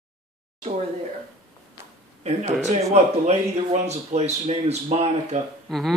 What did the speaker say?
Store there. And I'll tell you what, the lady that runs the place, her name is Monica.